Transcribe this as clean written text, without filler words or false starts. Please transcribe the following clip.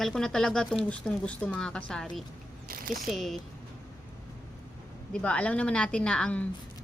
Tagal ko na talaga itong gustong-gusto, mga kasari. Kasi, 'di ba, alam naman natin na ang